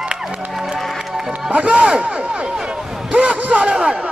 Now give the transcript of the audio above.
हट रे! ठोक साले।